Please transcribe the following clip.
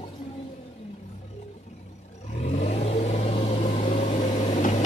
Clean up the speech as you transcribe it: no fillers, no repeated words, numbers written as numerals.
(no speech)